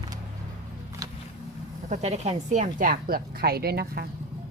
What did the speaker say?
แล้วก็จะได้แคลเซียมจากเปลือกไข่ด้วยนะคะ